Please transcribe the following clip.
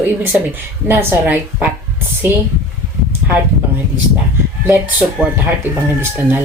Ibig sabihin, nasa right path si Heart Evangelista. Let's support Heart Evangelista na.